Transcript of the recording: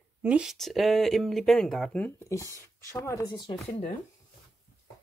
Nicht im Libellengarten. Ich schau mal, dass ich es schnell finde.